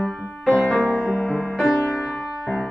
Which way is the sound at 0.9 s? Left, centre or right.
Left.